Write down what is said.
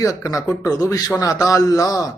ಹಕ್ಕನ್ನ ಕೊಟ್ಟಿರೋದು ವಿಶ್ವನಾಥ ಅಲ್ಲ.